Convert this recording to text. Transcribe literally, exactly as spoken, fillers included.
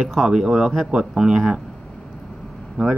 Record วิดีโอเราแค่กดตรงนี้ฮะ มันก็